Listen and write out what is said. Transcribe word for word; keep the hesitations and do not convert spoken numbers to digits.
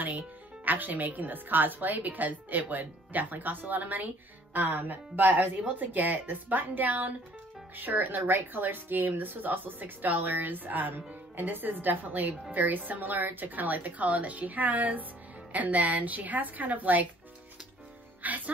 Money actually making this cosplay because it would definitely cost a lot of money. Um, but I was able to get this button-down shirt in the right color scheme. This was also six dollars. Um, and this is definitely very similar to kind of like the color that she has. And then she has kind of like, it's not